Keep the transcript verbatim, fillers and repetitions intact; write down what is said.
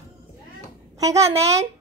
看看没？